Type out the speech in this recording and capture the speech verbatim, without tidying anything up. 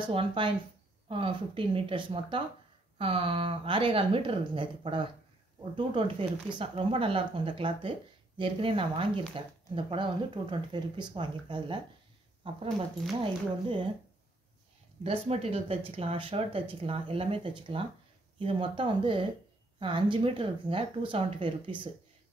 One point fifteen metres மொத்தம் ஆறே கால் metre இருக்குங்க இது புடவை. ஒரு two twenty five rupees தான். ரொம்ப நல்லாயிருக்கும் இந்த கிளாத்து. இது ஏற்கனவே நான் வாங்கியிருக்கேன். இந்த புடவை வந்து two twenty five ருபீஸ்க்கு வாங்கியிருக்கேன் அதில். அப்புறம் பார்த்திங்கன்னா இது வந்து ட்ரெஸ் மெட்டீரியல் தைச்சிக்கலாம், ஷர்ட் தைச்சிக்கலாம், எல்லாமே தைச்சிக்கலாம். இது மொத்தம் வந்து அஞ்சு மீட்டர் இருக்குங்க. Two seventy five rupees.